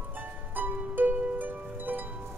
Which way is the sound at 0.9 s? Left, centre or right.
Right.